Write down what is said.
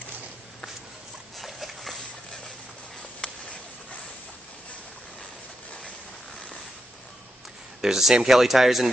There's a Sam Kelly Tires and